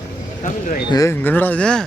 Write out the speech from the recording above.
ஏ, இங்க என்னடா இது?